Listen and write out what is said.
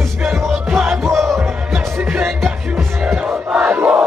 Już wielu odpadło, w naszych kręgach już wielu odpadło.